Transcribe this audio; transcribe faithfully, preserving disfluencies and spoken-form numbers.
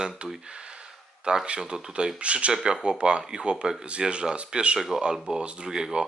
Tak się to tutaj przyczepia chłopa i chłopek zjeżdża z pierwszego albo z drugiego.